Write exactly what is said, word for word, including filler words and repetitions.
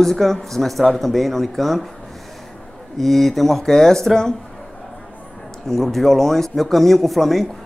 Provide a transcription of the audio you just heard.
Música, fiz mestrado também na Unicamp. E tem uma orquestra, um grupo de violões. Meu caminho com o flamenco.